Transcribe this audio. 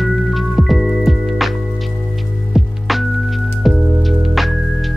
(no speech)